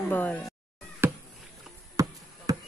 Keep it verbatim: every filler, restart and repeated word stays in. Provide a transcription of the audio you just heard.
Ball.